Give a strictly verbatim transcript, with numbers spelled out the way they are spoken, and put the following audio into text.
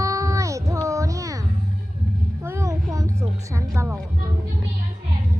ยเธอเนี่ย มายุ่งความสุขฉันตลอดเลย